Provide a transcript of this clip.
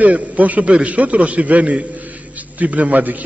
Πόσο περισσότερο συμβαίνει στην πνευματική.